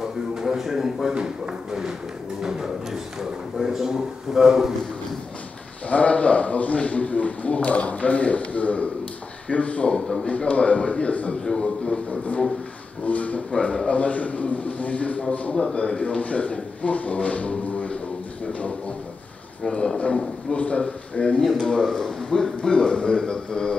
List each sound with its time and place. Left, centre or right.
0.0 s a sound: centre
1.1 s speech: centre
5.9 s a man's voice: left
11.4 s a man's voice: left
12.1 s a man's voice: left
20.0 s a man's voice: left